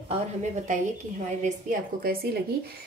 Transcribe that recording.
और हमें बताइए कि हमारी रेसिपी आपको कैसी लगी।